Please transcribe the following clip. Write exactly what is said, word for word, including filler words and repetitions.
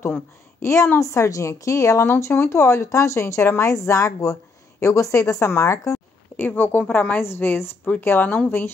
Atum. E a nossa sardinha aqui, ela não tinha muito óleo, tá, gente? Era mais água. Eu gostei dessa marca e vou comprar mais vezes, porque ela não vem.